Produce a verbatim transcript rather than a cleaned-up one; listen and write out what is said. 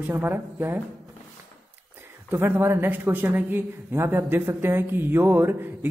Question हमारा क्या है? तो फ्रेंड्स हमारा नेक्स्ट क्वेश्चन है कि यहाँ पे आप देख सकते हैं कि योर।